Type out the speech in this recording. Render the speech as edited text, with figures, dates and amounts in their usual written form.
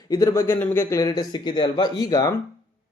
ಇದ್ರ ಬಗ್ಗೆ ನಿಮಗೆ ಕ್ಲಾರಿಟಿ ಸಿಕ್ಕಿದೆ ಅಲ್ವಾ? ಈಗ.